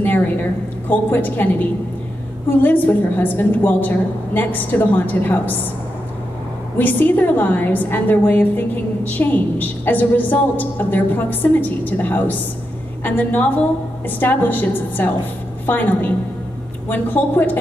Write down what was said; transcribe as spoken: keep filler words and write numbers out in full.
Narrator, Colquitt Kennedy, who lives with her husband, Walter, next to the haunted house. We see their lives and their way of thinking change as a result of their proximity to the house, and the novel establishes itself, finally, when Colquitt